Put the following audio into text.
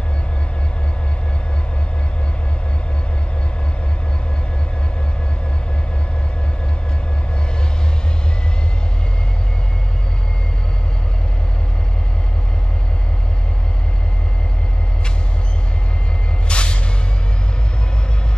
(no speech)